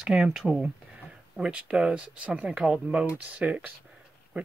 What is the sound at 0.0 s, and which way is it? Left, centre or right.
Speech, centre.